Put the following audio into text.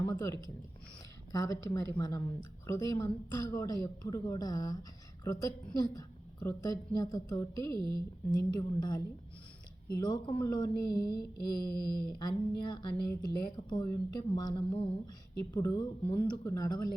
దొరికింది. కాబట్టి మరి మనం హృదయం అంతా కూడా ఎప్పుడు కూడా కృతజ్ఞతతోటి నిండి ఉండాలి. ఈ లోకంలోని ఈ అన్య అనేది లేకపోయి ఉంటే మనము ఇప్పుడు ముందుకు నడవలే.